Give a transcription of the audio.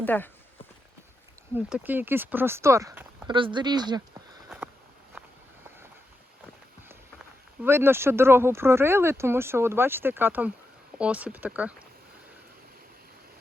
Де? Такий якийсь простор, роздоріжжя. Видно, що дорогу прорили, тому що, от бачите, яка там осип така.